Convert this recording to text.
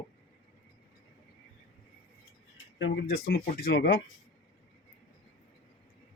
നമുക്ക് ജസ്റ്റ് ഒന്ന് പൊട്ടിച്ച് നോക്കാം.